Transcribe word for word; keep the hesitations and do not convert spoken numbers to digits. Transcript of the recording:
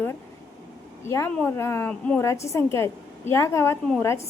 या मोर मोराची संख्या या गावात मोराची.